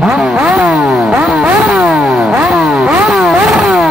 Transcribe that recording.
(no speech)